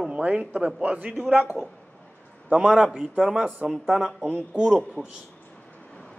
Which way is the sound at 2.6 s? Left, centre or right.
Centre.